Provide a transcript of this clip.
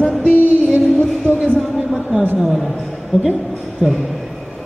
बसंती, इन कुत्तों के सामने मत नाचना वाला। ओके चलो।